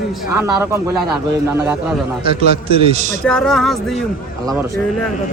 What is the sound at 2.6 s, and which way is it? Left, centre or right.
Speech, centre.